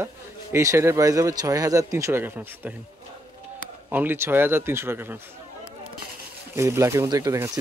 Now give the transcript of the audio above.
এই শাড়িটার প্রাইস হবে 6300 টাকা ফ্রেন্ডস। দেখেন অনলি 6300 টাকা ফ্রেন্ডস। এই ব্ল্যাকের মধ্যে একটা দেখাচ্ছি।